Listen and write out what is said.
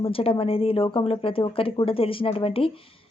ముంచడం అనేది ఈ లోకంలో ప్రతి ఒక్కరికి కూడా తెలిసినటువంటి.